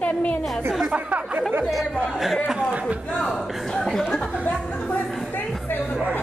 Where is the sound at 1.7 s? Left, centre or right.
Centre.